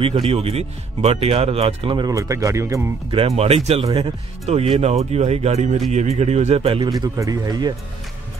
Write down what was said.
भी खड़ी हो गई थी। बट यार आजकल ना मेरे को लगता है गाड़ियों के ग्रह माड़े ही चल रहे हैं, तो ये ना हो कि भाई गाड़ी मेरी ये भी खड़ी हो जाए, पहली वाली तो खड़ी है ही है।